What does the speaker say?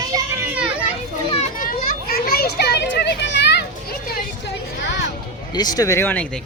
Strawberry অনেক দেখ।